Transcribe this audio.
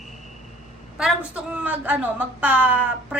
Parang gusto kong magpa.